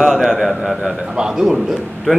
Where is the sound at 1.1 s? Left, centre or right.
Centre.